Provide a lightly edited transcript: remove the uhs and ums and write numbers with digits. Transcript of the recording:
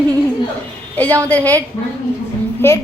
এই যে আমাদের হেড। হেড।